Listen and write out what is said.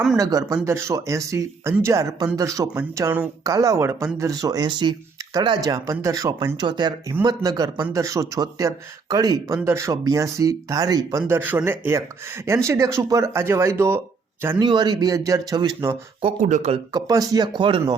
જામનગર 1580, અંજાર 1595, કાલાવડ 1580, તળાજા 1575, હિંમતનગર 1576, કડી 1582, ધારી 1501. એનસીડેક્સ ઉપર આજે વાયદો જાન્યુઆરી 2026નો કોકુડકલ કપાસિયા ખોળનો.